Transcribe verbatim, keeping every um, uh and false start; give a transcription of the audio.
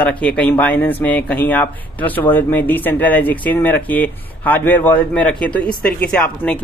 रखिए, कहीं बाइनेंस में, कहीं आप ट्रस्ट वॉलेट में, डिसेंट्रलाइज एक्सचेंज में रखिए, हार्डवेयर वॉलेट में रखिए। तो इस तरीके से आप अपने।